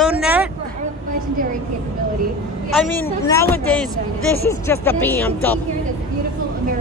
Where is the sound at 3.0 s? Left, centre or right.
Centre.